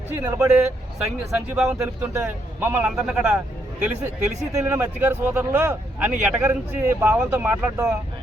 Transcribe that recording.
నిలబడి సంఘీభావం తెలుపుతుంటే మమ్మల్ని అందరినీ కూడా తెలిసి తెలియని మత్స్యకార సోదరులు అని ఎటకరించి భావాలతో మాట్లాడడం.